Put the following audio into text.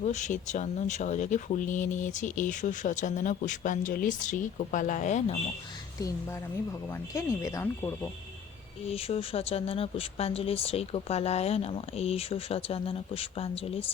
শ্বেতচন্দন সহযোগে ফুল নিয়ে নিয়েছি। এসো সচন্দন পুষ্পাঞ্জলি শ্রী গোপালায় নমঃ। তিনবার আমি ভগবানকে নিবেদন করব। এসো সচন্দন পুষ্পাঞ্জলি শ্রী গোপালায় নমঃ। এসো সচন্দন পুষ্পাঞ্জলি।